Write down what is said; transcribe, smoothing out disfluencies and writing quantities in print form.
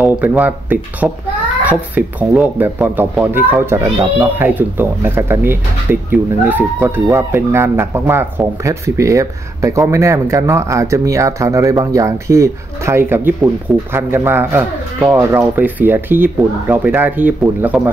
เป็นว่าติด top 10 ของโลกแบบปอนด์ต่อปอนด์ที่เขาจัดอันดับเนาะให้จุนโตะนากาตานิติดอยู่1ใน10ก็ถือว่าเป็นงานหนักมากๆของเพชร CPF แต่ก็ไม่แน่เหมือนกันเนาะอาจจะมีอาถรรพ์อะไรบางอย่างที่ไทยกับญี่ปุ่นผูกพันกันมาก็เราไปเสียที่ญี่ปุ่นเราไปได้ที่ญี่ปุ่นแล้วก็มา